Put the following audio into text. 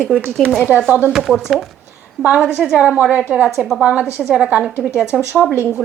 Security team এটা তদন্ত করছে। বাংলাদেশে যারা মডারেটর আছে বা বাংলাদেশে যারা কানেক্টিভিটি আছে, আমি সব লিঙ্কগুলো।